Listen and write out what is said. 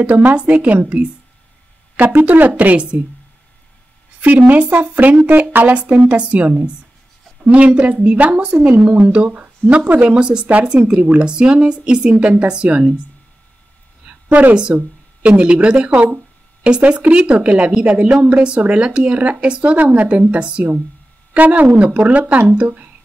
Tomás de Kempis. Capítulo 13. Firmeza frente a las tentaciones. Mientras vivamos en el mundo, no podemos estar sin tribulaciones y sin tentaciones. Por eso, en el libro de Job está escrito que la vida del hombre sobre la tierra es toda una tentación. Cada uno, por lo tanto,